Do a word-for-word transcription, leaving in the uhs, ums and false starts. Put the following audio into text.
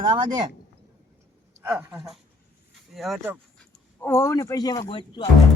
લાવા દે. હવે તો વહુ ને પૈસા એમાં ગોચતું આવે.